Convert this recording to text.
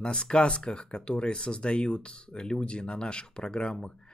На сказках, которые создают люди на наших программах.